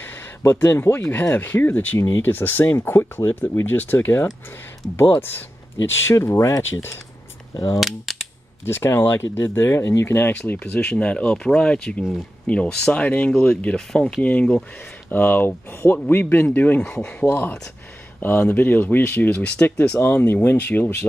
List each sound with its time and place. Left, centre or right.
0.0 s a sound: left
1.1 s speech: left
3.6 s speech: left
6.6 s speech: left
7.5 s a sound: left
7.8 s cap gun: centre
8.6 s speech: left
10.6 s speech: centre
13.7 s speech: centre
14.2 s speech: centre
15.0 s speech: left
17.3 s speech: left